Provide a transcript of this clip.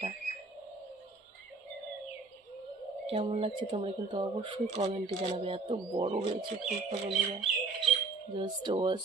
কেমন লাগছে তোমরা কিন্তু অবশ্যই কমেন্টে জানাবে। এত বড় হয়েছে ফুলটা বন্ধুরা, জাস্ট।